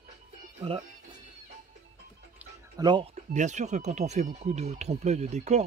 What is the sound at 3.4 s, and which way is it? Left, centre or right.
Speech, right.